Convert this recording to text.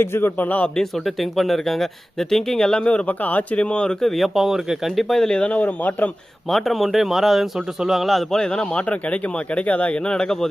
Execute பண்ணலாம் அப்படின்னு சொல்லிட்டு திங்க் பண்ணிருக்காங்க. இந்த திங்கிங் எல்லாமே ஒரு பக்கம் ஆச்சரியமாவும் இருக்கு, வியப்பாகவும் இருக்கு. கண்டிப்பா இதுல எதனா ஒரு மாற்றம் ஒன்றே மாறாதுன்னு சொல்லிட்டு சொல்லுவாங்களா, அது போல எதனா மாற்றம் கிடைக்குமா கிடைக்காதா, என்ன நடக்க போகுது?